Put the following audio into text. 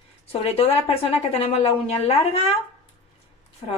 Sobre todo las personas que tenemos las uñas largas.